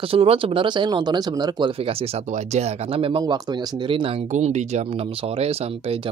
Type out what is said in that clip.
Keseluruhan sebenarnya saya nontonnya sebenarnya kualifikasi satu aja, karena memang waktunya sendiri nanggung di jam 6 sore sampai jam